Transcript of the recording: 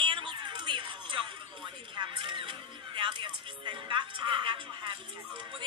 Animals clearly don't belong in captivity. Now they are to be sent back to their natural habitat, where they